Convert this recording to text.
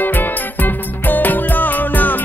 Oh Lord, I'm